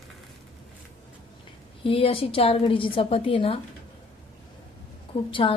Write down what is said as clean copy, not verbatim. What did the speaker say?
ही अशी 4 घडीची चपाती आहे ना, खूप छान.